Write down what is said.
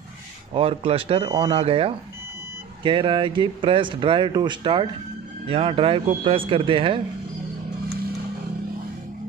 और cluster on आ गया। कह रहा है कि press drive to start. यहाँ ड्राइव को प्रेस करते हैं।